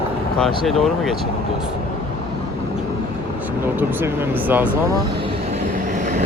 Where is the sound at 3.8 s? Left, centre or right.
Centre.